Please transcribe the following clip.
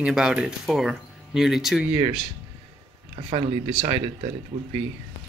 About it for nearly 2 years, I finally decided that it would be